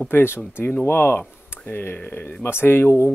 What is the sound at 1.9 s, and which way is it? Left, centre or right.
Speech, left.